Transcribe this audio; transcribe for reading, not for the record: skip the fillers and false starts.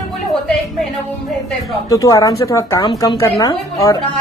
बोले होता है एक महीना वो रहता है प्रॉब्लम। तो तू आराम से थोड़ा काम कम करना और।